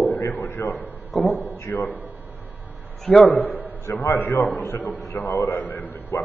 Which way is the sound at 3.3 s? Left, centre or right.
Left.